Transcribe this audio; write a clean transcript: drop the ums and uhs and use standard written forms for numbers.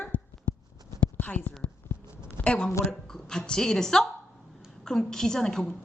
advertiser의 광고를 봤지? 이랬어? 그럼 기자는 결국